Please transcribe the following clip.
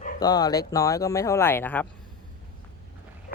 ก็เล็กน้อยก็ไม่เท่าไหร่นะครับ